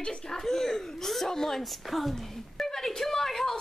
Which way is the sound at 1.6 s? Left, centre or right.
Centre.